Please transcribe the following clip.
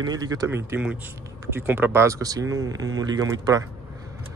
Nem liga também. Tem muitos que compra básico assim, não liga muito pra.